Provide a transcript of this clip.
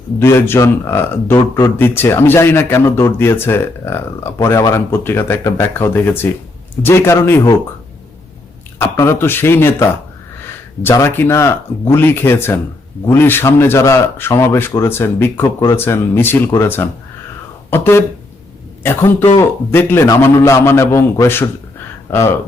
দুই একজন দৌড় টোড় দিচ্ছে, আমি জানি না কেন দৌড় দিয়েছে, পরে আবার আমি পত্রিকাতে একটা ব্যাখ্যাও দেখেছি। যে কারণেই হোক, আপনারা তো সেই নেতা যারা কিনা গুলি খেয়েছেন, গুলির সামনে যারা সমাবেশ করেছেন, বিক্ষোভ করেছেন, মিছিল করেছেন। অতএব এখন তো দেখলেন আমানুল্লাহ আমান এবং গয়েশ্বর।